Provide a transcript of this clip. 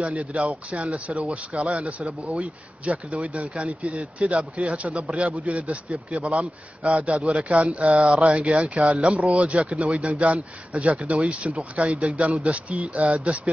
لێدراوە، قسەیان لەسەرەوە، سکاڵایان لەسەرە بۆ ئەوەی جیاکردنەوەی دەنگەکانی تێدا بکرێ. هەرچەندە بڕیار بوو دوێنێ دەست پێ بکرێ، بەڵام دادوەرەکان ڕایانگەیان کە لەمڕۆوە جیاکردنەوەی دەنگدان، جیاکردنەوەی سندوقەکانی دەنگدان و دەستی دەست پێ.